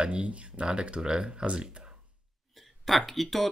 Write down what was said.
Na lekturę Hazlitta. Tak, i to